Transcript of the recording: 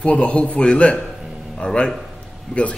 For the hopeful elect. All right? Because